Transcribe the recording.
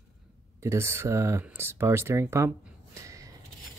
To this power steering pump.